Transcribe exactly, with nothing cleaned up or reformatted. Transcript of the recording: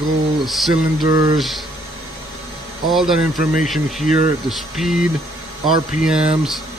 Cylinders, all that information here, the speed, R P Ms.